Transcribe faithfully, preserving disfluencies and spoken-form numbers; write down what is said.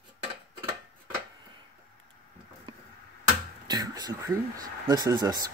Two screws. This is a